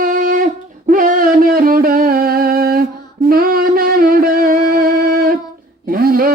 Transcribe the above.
ఓ నరుడా, మానవుడా. ఈ.